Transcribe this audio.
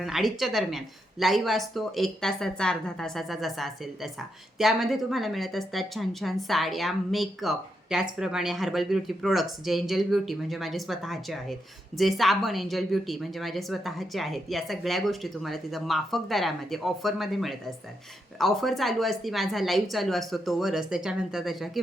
2:30च्या दरम्यान लाईव्ह असतो, एक तासाचा, अर्धा तासाचा, जसा असेल तसा. त्यामध्ये तुम्हाला मिळत असतात छान छान साड्या, मेकअप, त्याचप्रमाणे herbal beauty products जे एंजल ब्युटी म्हणजे माझे स्वतःचे आहेत, जे साबण एंजल ब्युटी म्हणजे माझे स्वतःचे आहेत. या सगळ्या गोष्टी तुम्हाला तिथं माफक दरामध्ये ऑफरमध्ये मिळत असतात. ऑफर चालू असते, माझा लाईव्ह चालू असतो तोवरच, त्याच्यानंतर त्याच्या.